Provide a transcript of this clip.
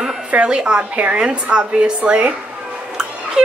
Fairly Odd Parents, obviously.